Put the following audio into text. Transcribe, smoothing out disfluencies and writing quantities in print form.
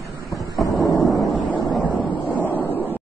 (no speech)